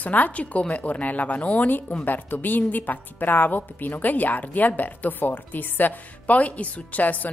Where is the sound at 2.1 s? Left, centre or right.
Left.